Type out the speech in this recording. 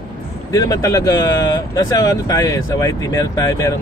Hindi naman talaga, nasa ano tayo eh, sa YT, meron.